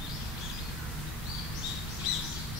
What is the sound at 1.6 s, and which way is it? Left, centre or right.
Bird vocalization, left.